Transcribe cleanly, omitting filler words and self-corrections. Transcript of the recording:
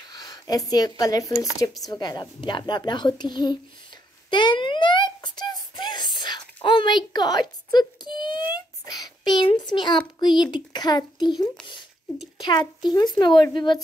ऐसे colourful strips वगैरह ब्ला ब्ला ब्ला होती हैं। Then next is this, oh my god, so cute pens. मैं आपको ये दिखाती हूँ। इसमें और भी बहुत।